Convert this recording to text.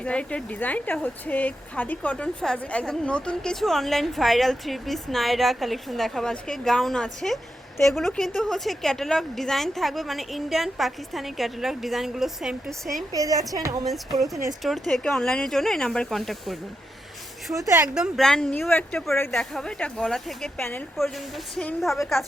এটার ডিজাইনটা হচ্ছে খাদি কটন ফ্যাব্রিক, একদম নতুন কিছু online viral three piece Naira collection দেখাবো আজকে। গাউন আছে, তো এগুলো কিন্তু হচ্ছে ক্যাটালগ ডিজাইন থাকবে, মানে ইন্ডিয়ান পাকিস্তানি ক্যাটালগ ডিজাইনগুলো same to same পেয়ে যাচ্ছেন women's clothing store থেকে। অনলাইনের জন্য এই নাম্বার কন্ট্যাক্ট করবেন। শুরুতে একদম ব্র্যান্ড নিউ একটা প্রোডাক্ট দেখাবো। এটা গলা থেকে প্যানেল পর্যন্ত সেমভাবে কাজ।